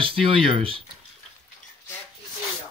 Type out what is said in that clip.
Stealing yours.